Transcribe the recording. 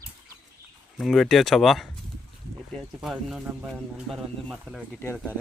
நுங்கு வெட்டியாச்சாப்பா? வெட்டியாச்சுப்பா. இன்னும் நம்ம நண்பர் வந்து மரத்தில் வெட்டிகிட்டே இருக்காரு.